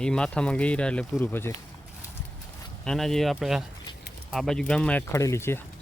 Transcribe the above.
એ માથામાં ગઈ રહ્યા એટલે પૂરું. પછી એના જે આપણે આ બાજુ ગામમાં એક ખડેલી છે.